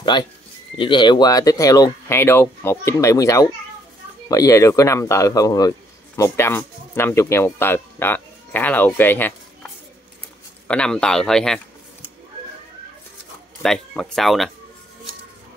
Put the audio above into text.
Rồi, giới thiệu qua tiếp theo luôn, 2 đô 1976. Mới về được có 5 tờ thôi mọi người, 150 ngàn một tờ. Đó, khá là ok ha. Có 5 tờ thôi ha. Đây, mặt sau nè.